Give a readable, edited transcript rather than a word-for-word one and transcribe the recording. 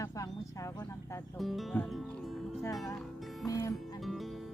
ฟังเมื่อเช้าก็น้ำตาตกว่าลูกชายว่าแม่อัน